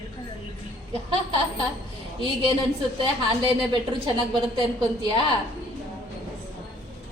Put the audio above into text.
ಈಗೇನು ಅನ್ಸುತ್ತೆ? ಆನ್ಲೈನೇ ಬೆಟ್ರು, ಚೆನ್ನಾಗಿ ಬರುತ್ತೆ ಅನ್ಕೊಂತೀಯಾ?